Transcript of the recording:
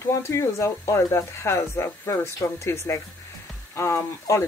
Want to use an oil that has a very strong taste like olive.